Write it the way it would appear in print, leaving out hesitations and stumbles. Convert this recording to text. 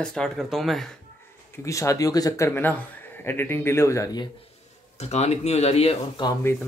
Start करता हूँ मैं, क्योंकि शादियों के चक्कर में ना एडिटिंग डिले हो जा रही है, थकान इतनी हो जा रही है और काम भी इतना।